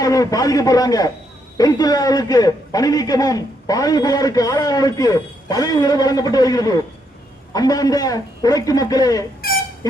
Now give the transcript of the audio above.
பாதிக்கப்படுறாங்க. பெண் தொழிலாளர்களுக்கு பணி நீக்கமும் பாலியல் புகாருக்கு ஆளானவர்களுக்கு பதவி உயர்வு வழங்கப்பட்டு வருகிறது. அன்பார்ந்த உழைக்கும் மக்களே.